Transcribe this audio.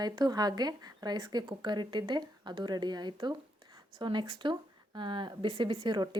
ಆಯಿತು. ಹಾಗೆ ರೈಸ್ಗೆ ಕುಕ್ಕರ್ ಇಟ್ಟಿದ್ದೆ, ಅದು ರೆಡಿ ಆಯಿತು. ಸೊ ನೆಕ್ಸ್ಟು ಬಿಸಿ ಬಿಸಿ ರೊಟ್ಟಿ.